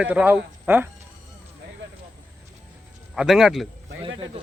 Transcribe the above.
రావు. అర్థం కావట్లేదు.